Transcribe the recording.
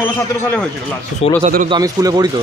16-17 সালে হয়েছিল লাস্ট। 16-17 তো আমি স্কুলে পড়ি তো।